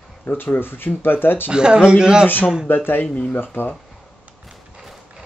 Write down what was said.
L'autre lui a foutu une patate, il est en plein Ah, mais grave. milieu du champ de bataille, mais il meurt pas.